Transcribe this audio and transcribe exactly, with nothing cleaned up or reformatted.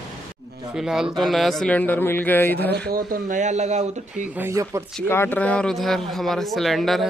फिलहाल तो नया सिलेंडर मिल गया इधर। तो, तो नया लगा वो तो ठीक। भैया पर्ची काट रहे हैं और उधर हमारा सिलेंडर है।